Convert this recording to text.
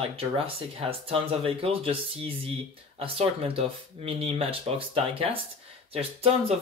Like Jurassic has tons of vehicles, just see the assortment of mini Matchbox diecast. There's tons of